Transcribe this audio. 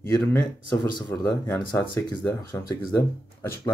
20.00'da, yani saat 8'de, akşam 8'de açıklanacak.